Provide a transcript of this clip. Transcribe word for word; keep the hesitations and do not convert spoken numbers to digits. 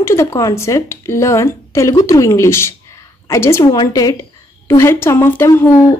To the concept, learn Telugu through English. I just wanted to help some of them who